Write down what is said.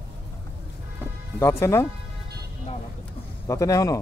যাচ্ছে না? দাঁতে না এখনো?